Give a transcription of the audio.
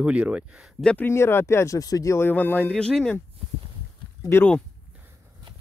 Регулировать. Для примера, опять же, все делаю в онлайн режиме. Беру.